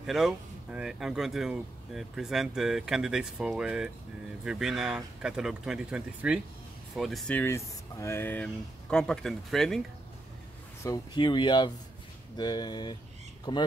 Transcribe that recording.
Hello, I'm going to present the candidates for Verbena Catalog 2023 for the series Compact and Trailing. So here we have the commercial.